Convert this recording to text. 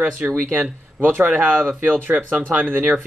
Rest of your weekend. We'll try to have a field trip sometime in the near future.